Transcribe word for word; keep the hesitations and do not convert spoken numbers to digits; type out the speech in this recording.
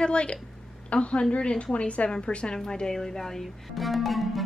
Had like a hundred and twenty-seven percent of my daily value.